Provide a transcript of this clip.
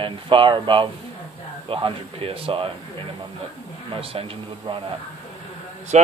And far above the 100 psi minimum that most engines would run at. So.